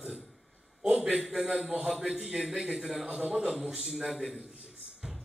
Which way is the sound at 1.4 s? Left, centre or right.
Centre.